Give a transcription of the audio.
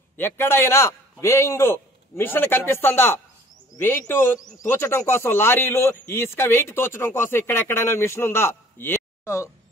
ఎక్కడైనా weighing machine కనిపిస్తుందా? Wait తోచడం కోసం లారీలు ఈ ఇసుక వెయిట్ తోచడం కోసం ఇక్కడ ఎక్కడైనా మిషన్ ఉందా?